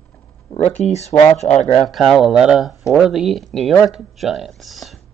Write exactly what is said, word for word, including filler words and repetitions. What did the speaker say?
Rookie swatch autograph Kyle Lauletta for the New York Giants.